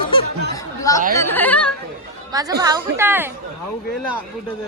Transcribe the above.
माझा भाऊ कुठं आहे? भाऊ गेला कुठे.